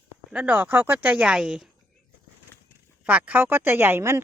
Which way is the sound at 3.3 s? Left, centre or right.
Right.